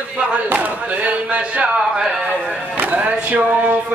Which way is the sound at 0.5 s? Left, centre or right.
Right.